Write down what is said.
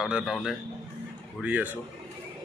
টাউনে টাউনে ঘূৰি আছোঁ।